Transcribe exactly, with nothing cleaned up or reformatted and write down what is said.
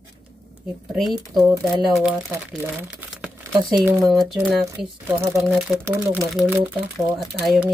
Iprito, dalawa, tatlo. Kasi yung mga junakis ko habang natutulog, magluluto ako at ayaw.